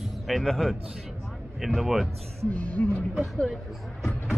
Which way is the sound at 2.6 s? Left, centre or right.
Left.